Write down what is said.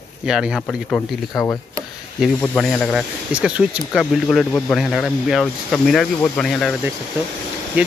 यार यहाँ पर ये 20 लिखा हुआ है, ये भी बहुत बढ़िया लग रहा है। इसका स्विच का बिल्ड क्वालिटी बहुत बढ़िया लग रहा है और इसका मिरर भी बहुत बढ़िया लग रहा है, देख सकते हो। ये।